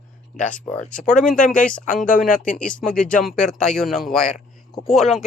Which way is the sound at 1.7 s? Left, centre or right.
Centre.